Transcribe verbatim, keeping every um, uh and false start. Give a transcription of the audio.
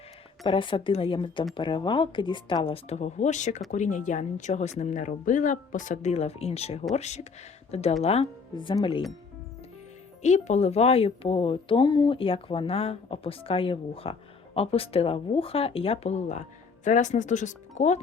Пересадила я методом перевалки, дістала з того горщика, коріння я нічого з ним не робила, посадила в інший горщик, додала землі. І поливаю по тому, як вона опускає вуха. Опустила вуха, я полила. Зараз у нас дуже спекотно.